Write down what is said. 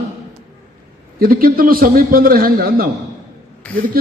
ಇದಕ್ಕಿಂತಲೂ ಸಮೀಪ ಅಂದ್ರೆ ಹೆಂಗ ನಾವು ಇದಕ್ಕಿಂತ.